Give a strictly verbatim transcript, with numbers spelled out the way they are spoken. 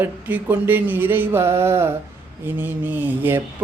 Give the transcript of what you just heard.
பற்றி கொண்டேன் இறைவா, இனி நீ எப்ப.